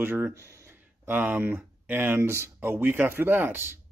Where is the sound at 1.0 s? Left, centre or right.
Right.